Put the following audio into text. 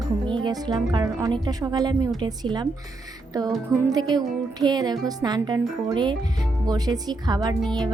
ঘুমিয়ে গেছিলাম, কারণ অনেকটা সকালে আমি উঠেছিলাম। তো ঘুম থেকে উঠে দেখো স্নান টান করে বসেছি খাবার নিয়ে।